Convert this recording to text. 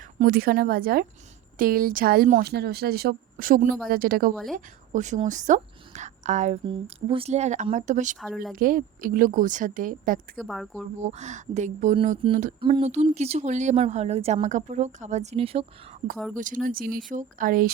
মুদিখানা বাজার, তেল ঝাল মশলা টশলা যেসব শুকনো বাজার যেটাকে বলে, ও সমস্ত। আর বুঝলে, আর আমার তো বেশ ভালো লাগে এগুলো গোছাতে, ব্যাগ থেকে বার করব, দেখবো নতুন নতুন, আমার নতুন কিছু হলেই আমার ভালো লাগে, জামা কাপড় হোক, খাবার জিনিস হোক, ঘর গোছানোর জিনিস হোক, আর এই।